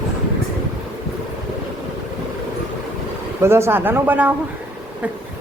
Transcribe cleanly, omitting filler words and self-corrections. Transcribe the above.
બધા સાધનો બનાવો.